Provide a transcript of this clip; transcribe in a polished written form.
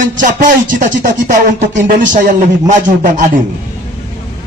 Mencapai cita-cita kita untuk Indonesia yang lebih maju dan adil.